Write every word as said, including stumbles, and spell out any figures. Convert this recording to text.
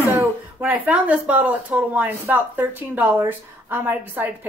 So when I found this bottle at Total Wine, it's about thirteen dollars. Um, I decided to pick